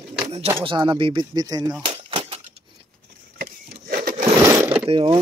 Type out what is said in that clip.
Nandiyan ko sana bibit-bitin, no. Ito yung